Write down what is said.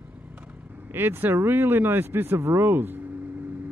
It's a really nice piece of road.